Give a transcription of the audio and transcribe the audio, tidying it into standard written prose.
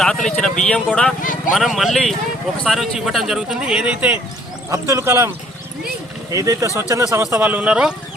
దాతలు ఇచ్చిన బియ్యం కూడా మనం మళ్ళీ ఒకసారి వచ్చి ఇవ్వటం జరుగుతుంది. ఏదైతే అబ్దుల్ కలాం ఏదైతే స్వచ్ఛంద సంస్థ వాళ్ళు ఉన్నారో